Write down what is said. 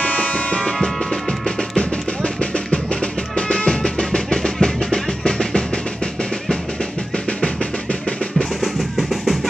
(no speech)